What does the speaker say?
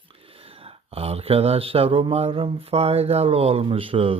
Arkadaşlar, umarım faydalı olmuşuz.